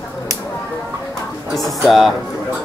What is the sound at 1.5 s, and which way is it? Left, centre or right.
Music, centre.